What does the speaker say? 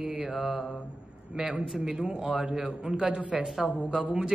मैं उनसे मिलूं और उनका जो फैसला होगा वो मुझे।